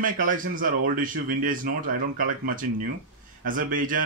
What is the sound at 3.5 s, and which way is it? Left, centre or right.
Speech, right.